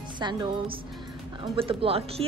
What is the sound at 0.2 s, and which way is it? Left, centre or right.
A woman's voice, centre.